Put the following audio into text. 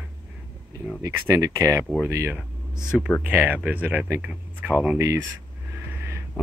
You know, the extended cab, or the SuperCab, is it, I think it's called on these.